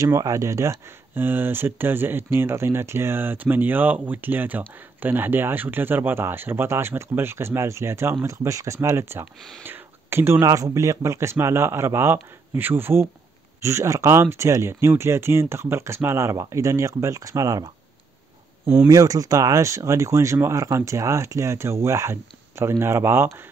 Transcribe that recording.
نجمعو أعداده، 6 زائد 2 تعطينا 8، و3 تعطينا 11، و3 14. 14 ما تقبلش القسمة على 3 وما تقبلش القسمة على 9. كي ندو نعرفو بلي يقبل القسمة على 4، نشوفو جوج أرقام تالية، 32 تقبل القسمة على 4، إذا يقبل القسمة على 4. و113 غادي يكون نجمعو أرقام تاعه، 3 1 تعطينا 4.